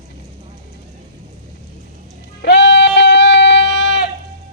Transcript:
Parade!